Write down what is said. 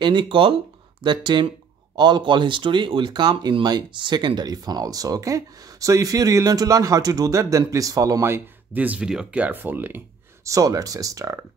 Any call, that time all call history will come in my secondary phone also. Okay, so if you really want to learn how to do that, then please follow my this video carefully. So let's start.